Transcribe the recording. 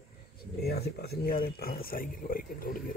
ये आसे पासे नहीं आ रहे, साइकिल वाइकिल थोड़ी देर।